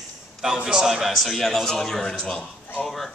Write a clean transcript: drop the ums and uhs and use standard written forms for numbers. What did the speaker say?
That would be Sci Guy. So yeah, that was the one you were in as well. Over.